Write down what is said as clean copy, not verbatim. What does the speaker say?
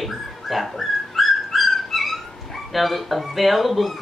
Chapel. Now, the available